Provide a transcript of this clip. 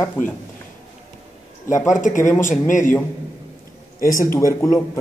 Escápula. La parte que vemos en medio es el tubérculo,